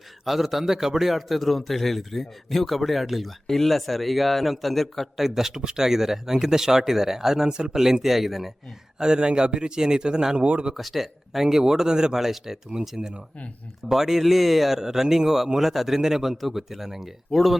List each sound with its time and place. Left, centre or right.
0.3 s speech: centre
1.1 s speech: centre
5.2 s speech: centre
7.4 s speech: right
7.8 s speech: centre
9.0 s speech: right
10.4 s speech: right
10.8 s speech: centre
13.0 s speech: right
13.8 s speech: centre